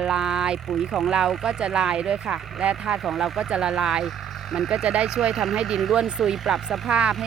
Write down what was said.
ลายปุ๋ยของเราก็จะลายด้วยค่ะ แร่ธาตุของเราก็จะละลาย มันก็จะได้ช่วยทำให้ดินร่วนซุยปรับสภาพให้